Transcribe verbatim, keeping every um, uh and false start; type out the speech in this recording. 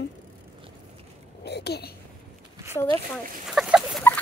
Okay. So they're fine.